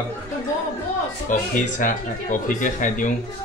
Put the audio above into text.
Coffee চাহ, কফিকে খাই দিওঁ।